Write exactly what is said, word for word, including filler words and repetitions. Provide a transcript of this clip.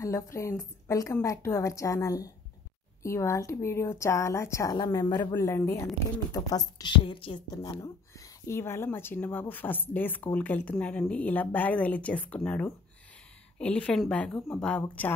Hello friends, welcome back to our channel. ఇవాళ video చాలా చాలా మెమరబుల్ అండి, అందుకే మీతో ఫస్ట్ షేర్ చేస్తున్నాను. ఇవాళ మా చిన్నబాబు ఫస్ట్ డే స్కూల్కి వెళ్తున్నాడండి. ఇలా బ్యాగ్ తగిలిచ్చేసుకున్నాడు, ఎలిఫెంట్ బ్యాగు. మా బాబుకి చాలా.